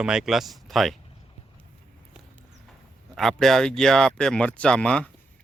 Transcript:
High class થાય. આપણે આવી ગયા આપણે મરચામાં.